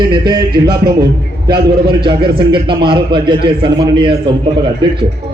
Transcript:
नेते, जिल्हा प्रमुख, त्याचबरोबर जागर संघटना महाराष्ट्र राज्याचे सन्माननीय संस्थापक अध्यक्ष.